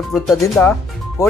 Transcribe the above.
ವೃತ್ತದಿಂದ.